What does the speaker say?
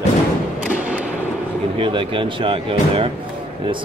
You can hear that gunshot go there. This